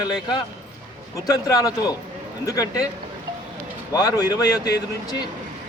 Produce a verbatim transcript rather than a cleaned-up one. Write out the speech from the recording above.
లేక కుతంత్రాలతో, ఎందుకంటే వారు ఇరవయో తేదీ నుంచి.